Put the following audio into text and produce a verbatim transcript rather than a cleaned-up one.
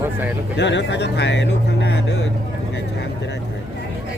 เดี๋ยวเดี๋ยวเขาจะถ่ายรูปข้างหน้าเด้อยังไงช้างจะได้ถ่าย